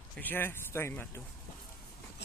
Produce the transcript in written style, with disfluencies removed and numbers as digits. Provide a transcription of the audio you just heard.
Takže stojíme tu.